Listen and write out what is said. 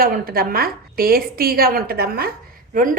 ఉంటుందమ్మా, టేస్టీగా ఉంటుందమ్మా. రెండు.